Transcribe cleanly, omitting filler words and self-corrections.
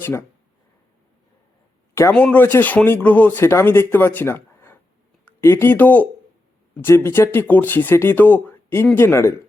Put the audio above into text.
না। কেমন রয়েছে শনি গ্রহ সেটা আমি দেখতে পাচ্ছি না। এটি তো যে বিচারটি করছি সেটি তো ইন জেনারেল।